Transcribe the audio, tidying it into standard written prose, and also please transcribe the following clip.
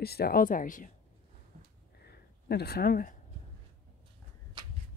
Is daar altaartje. Nou, daar gaan we.